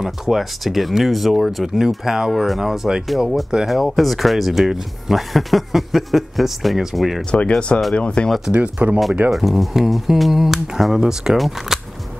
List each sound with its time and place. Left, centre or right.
0.0 s speech: centre
7.2 s speech: left
8.5 s speech: right
9.3 s speech: centre
11.3 s speech: centre